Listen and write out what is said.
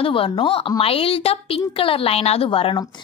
வரணும், மைல்டாக pink colour லைனாவது வரணும்.